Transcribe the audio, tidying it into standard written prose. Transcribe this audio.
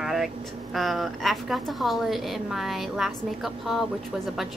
Product. I forgot to haul it in my last makeup haul, which was a bunch